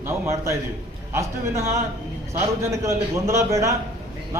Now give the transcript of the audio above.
ನಾವು ಮಾಡ್ತಾ ಇದೀವಿ. ಅಷ್ಟು ವಿನಃ ಸಾರ್ವಜನಿಕರಲ್ಲಿ ಗೊಂದಲ ಬೇಡ.